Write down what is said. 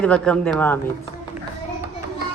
Hadi bakalım devam et.